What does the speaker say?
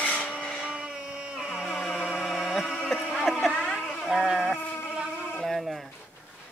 Wala na.